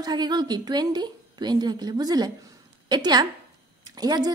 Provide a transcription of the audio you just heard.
থাকি গ'ল কি? 20, 20 থাকিলে, বুজিলে? এতিয়া ইয়াত।